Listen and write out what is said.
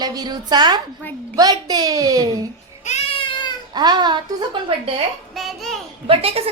वीरूचा birthday. हा, तुझा पण बर्थडे. बर्थडे कसं?